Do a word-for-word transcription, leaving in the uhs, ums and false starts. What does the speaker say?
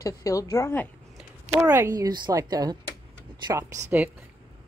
To feel dry. Or I use like a chopstick.